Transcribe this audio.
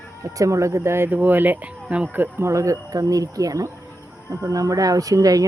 പച്ചമുളക് ഇതാ ഇതുപോലെ നമുക്ക് മുളക് തന്നിരിക്കുകയാണ്. അപ്പോൾ നമ്മുടെ ആവശ്യം കഴിഞ്ഞു.